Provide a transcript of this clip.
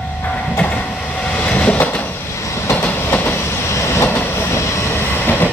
(no speech)